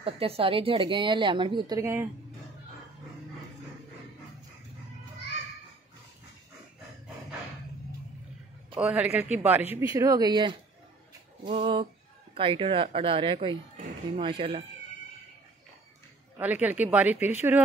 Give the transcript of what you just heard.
पत्ते सारे झड़ गए हैं, लेमन भी उतर गए हैं। और हल्की हल्की बारिश भी शुरू हो गई है। वो काइट उड़ा रहा है कोई, देखिए माशाल्लाह। हल्की हल्की बारिश फिर शुरू।